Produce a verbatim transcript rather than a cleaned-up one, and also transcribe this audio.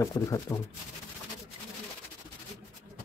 आपको दिखाता हूँ।